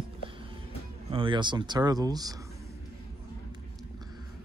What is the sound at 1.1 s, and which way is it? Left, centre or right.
Speech, centre.